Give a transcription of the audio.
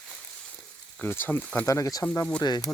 간단하게 참나물의.